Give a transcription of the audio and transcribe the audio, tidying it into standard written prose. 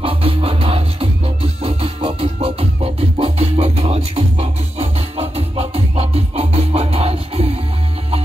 (no speech)